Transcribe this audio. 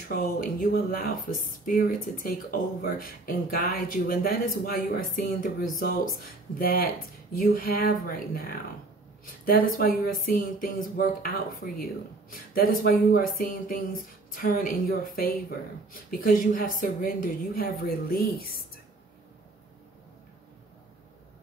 And you allow for spirit to take over and guide you. And that is why you are seeing the results that you have right now. That is why you are seeing things work out for you. That is why you are seeing things turn in your favor, because you have surrendered, you have released.